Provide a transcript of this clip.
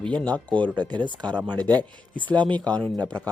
ಮನವಿಯನ್ನ ಕೋರ್ಟ್ ತಿರಸ್ಕಾರ ಮಾಡಿದೆ. ಇಸ್ಲಾಮಿ ಕಾನೂನಿನ ಪ್ರಕಾರ.